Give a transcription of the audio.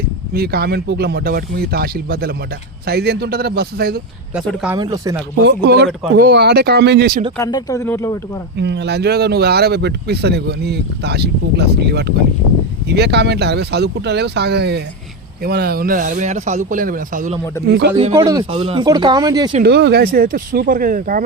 మీ comment పూకుల మొట్ట పట్టుకుని మీ తాషిల్ బద్దల మొట్ట. సైజు ఎంత ఉంటుందిరా బస్సు సైజు? అసలు కామెంట్లు వస్తాయి నాకు. బస్సు గుద్దలో పెట్టుకో. ఓ ఆడే కామెంట్ చేసిండు, కండక్టర్ అది నోట్లో పెట్టుకోరా. లంజోగా నువ్వు ఆరబై పెట్టుకుపిస్తా నీకు, నీ తాషిల్ పూకుల సుల్లి పట్టుకొని. ఇవే కామెంట్లు. 60 చదువుకుంటున్నా లేవు సాగ ఏమైనా ఉన్నది 60 అంటే చదువుకోలేను చదువుల మొట్ట. మీ చదువు ఏమైంది? చదువుల ఇంకోటి కామెంట్ చేసిండు గైస్, అయితే సూపర్ కామెంట్.